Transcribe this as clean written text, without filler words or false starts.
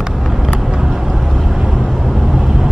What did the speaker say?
(no speech)